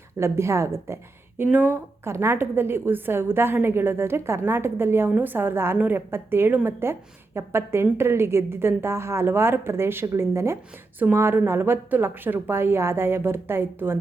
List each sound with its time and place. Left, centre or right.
0.2 s a woman's voice: right
1.5 s a woman's voice: right